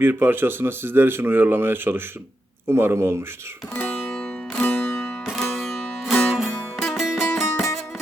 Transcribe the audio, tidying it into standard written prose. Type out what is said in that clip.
Bir parçasını sizler için uyarlamaya çalıştım. Umarım olmuştur.